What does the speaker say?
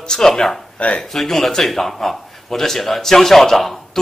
侧面，所以用了这张啊，我这写的江校长。